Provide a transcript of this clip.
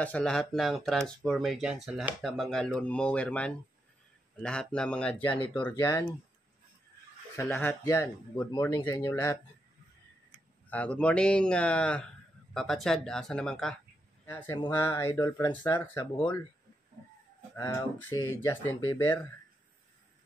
Sa lahat ng transformer dyan, sa lahat ng mga lawnmower man, lahat ng mga janitor dyan, sa lahat dyan. Good morning sa inyo lahat. Good morning, Papa Chad, asa naman ka? Sa muha Idol Pranstar sa Bohol. Si Justin Bieber.